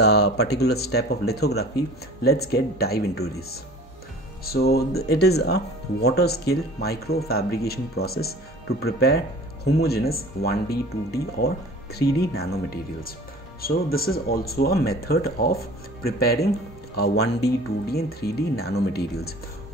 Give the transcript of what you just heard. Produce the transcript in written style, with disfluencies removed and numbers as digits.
Particular step of lithography, let's get dive into this. So it is a water scale microfabrication process to prepare homogeneous 1D, 2D or 3D nanomaterials. So this is also a method of preparing 1D, 2D and 3D nanomaterials.